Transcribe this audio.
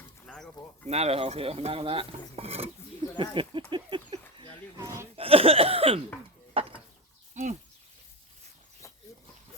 น้าก็พอ น้าเหรอโอเคน้าก็น้า